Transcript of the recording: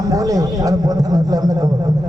બોલે અને પોતાનું એટલે અમને ખબર પડે.